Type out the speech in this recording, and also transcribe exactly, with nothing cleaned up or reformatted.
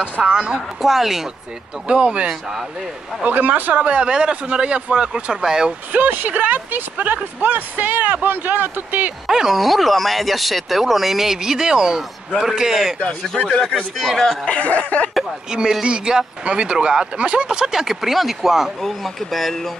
Sano. Quali? Dove? Oh, che massa roba da vedere, sono io fuori col cervello. Sushi gratis per la Cris. Buonasera, buongiorno a tutti. Ma io non urlo a Mediaset, urlo nei miei video. Perché seguite la Cristina. I Meliga. Ma vi drogate? Ma siamo passati anche prima di qua. Oh, ma che bello.